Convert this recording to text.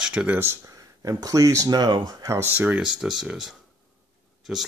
To this, and please know how serious this is. Just